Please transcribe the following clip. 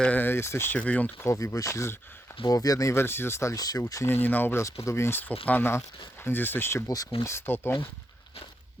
Jesteście wyjątkowi, bo w jednej wersji zostaliście uczynieni na obraz podobieństwo Pana, więc jesteście boską istotą.